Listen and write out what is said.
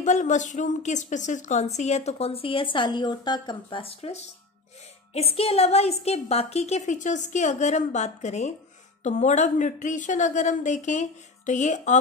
Mushroom की species कौन सी है? तो कौन सी है? सालियोटा कंपेस्ट्रिस। इसके अलावा इसके बाकी के फीचर्स की अगर हम बात करें तो mode of nutrition अगर हम देखें तो ये